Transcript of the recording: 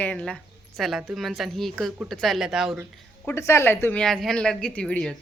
यांना चला, तुम्ही म्हणता ही कुठं चालल्यात आवरून, कुठं चाललाय तुम्ही आज? ह्यांना किती व्हिडिओ.